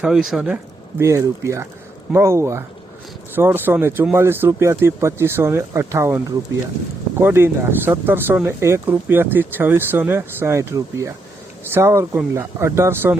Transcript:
2602 રૂપિયા. મહુવા 1644 રૂપિયાથી 2558 રૂપિયા. કોડીનાર 1701 રૂપિયાથી 2660 રૂપિયા. સાવરકુંડલા 1800.